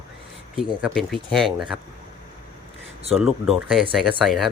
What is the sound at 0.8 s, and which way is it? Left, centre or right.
Speech, centre.